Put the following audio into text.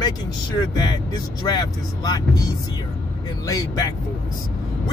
Making sure that this draft is a lot easier and laid back for us.